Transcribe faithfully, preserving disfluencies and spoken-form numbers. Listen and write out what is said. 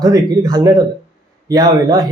देखील घालण्यात आलं. यावेळेला.